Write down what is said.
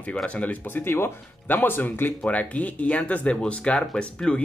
Configuración del dispositivo, damos un clic por aquí y antes de buscar pues plugins,